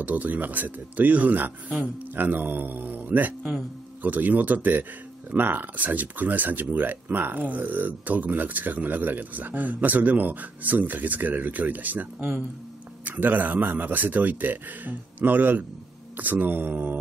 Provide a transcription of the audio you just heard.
弟に任せてというふうな、ね、こと、妹って、まあ、30分、車で30分ぐらい。まあ、遠くもなく近くもなくだけどさ。まあ、それでもすぐに駆けつけられる距離だしな。だから、まあ、任せておいて、まあ、俺は、その、